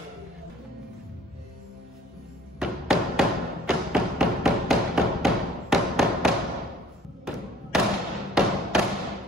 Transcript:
(no speech)